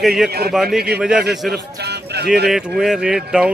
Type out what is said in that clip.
कि ये कुर्बानी की वजह से सिर्फ ये रेट हुए हैं, रेट डाउन।